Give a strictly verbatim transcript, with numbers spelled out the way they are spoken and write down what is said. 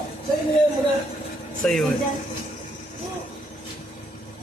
Sa'yo na yan muna. Sa'yo.